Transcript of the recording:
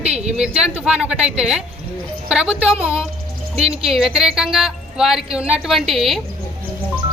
ఈ మిర్జాన్ తుఫాన్ ఒకటైతే ప్రభుత్వము దీనికి వ్యతిరేకంగా వారికి ఉన్నటువంటి